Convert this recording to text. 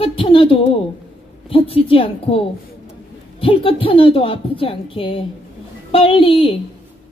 끝 하나도 다치지 않고 털끝 하나도 아프지 않게 빨리.